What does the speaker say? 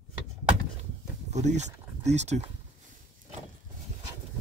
For these two.